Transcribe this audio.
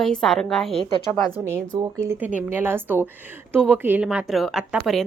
काही सारंग आहे त्याच्या बाजूने जो वकील इथे नेमलेला असतो तो वकील मात्र आत्तापर्यंत.